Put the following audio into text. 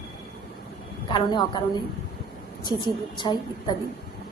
কারণে অকারণে ছিছি দুধ ছাই ইত্যাদি।